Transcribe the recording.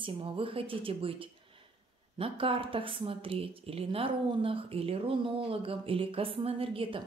Вы хотите быть на картах смотреть, или на рунах, или рунологом, или космоэнергетом.